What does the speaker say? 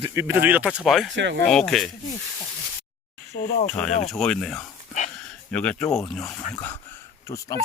밑에서 위로 탁 쳐봐. 오케이. 자, 여기 저거 있네요. 여기가 쪼거든요. 그러니까 쪼 땅.